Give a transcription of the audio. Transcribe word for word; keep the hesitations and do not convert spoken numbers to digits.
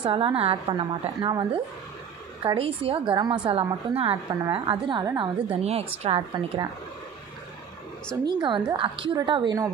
மசாலா நான் ஆட் பண்ண மாட்டேன். நான் வந்து கடைசியாக கரம் மசாலா மட்டும்தான் ஆட் பண்ணுவேன். அதனால நான் வந்து தனியாக எக்ஸ்ட்ரா ஆட் பண்ணிக்கிறேன். ஸோ நீங்கள் வந்து அக்யூரேட்டாக வேணும்.